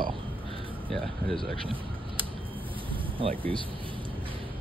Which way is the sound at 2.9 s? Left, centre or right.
Centre.